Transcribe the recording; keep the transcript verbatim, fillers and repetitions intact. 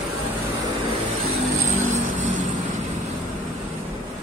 (no speech)